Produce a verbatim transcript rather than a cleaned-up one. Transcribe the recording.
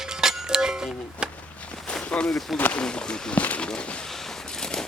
Рано или поздно что-нибудь будет нормально, да?